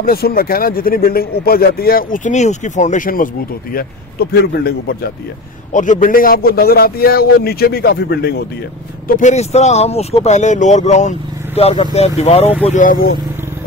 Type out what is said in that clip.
आपने सुन रखा है ना, जितनी बिल्डिंग ऊपर जाती है उतनी उसकी फाउंडेशन मजबूत होती है, तो फिर बिल्डिंग ऊपर जाती है। और जो बिल्डिंग आपको नजर आती है वो नीचे भी काफ़ी बिल्डिंग होती है। तो फिर इस तरह हम उसको पहले लोअर ग्राउंड तैयार करते हैं, दीवारों को जो है वो।